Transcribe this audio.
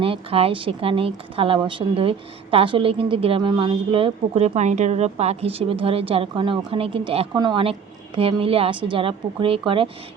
খায়, সেখানেই থালা বাসন ধোয়। তা আসলে কিন্তু গ্রামের মানুষগুলো পুকুরে পানিটার ওরা পাক হিসেবে ধরে, যার কারণে ওখানে কিন্তু এখনও অনেক ফ্যামিলি আছে যারা পুকুরেই করে।